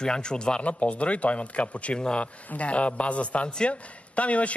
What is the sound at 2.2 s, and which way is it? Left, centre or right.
A man's voice, left.